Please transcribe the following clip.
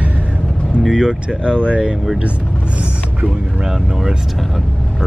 New York to LA, and we're just screwing around Norristown.